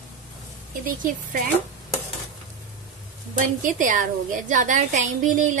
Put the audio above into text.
ये देखिए फ्रेंड, बन के तैयार हो गया। ज़्यादा टाइम भी नहीं।